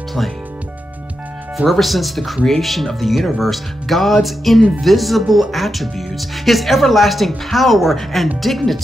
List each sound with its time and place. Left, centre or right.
1.7 s speech: centre